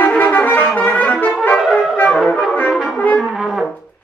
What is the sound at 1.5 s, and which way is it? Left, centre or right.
Brass instrument, centre.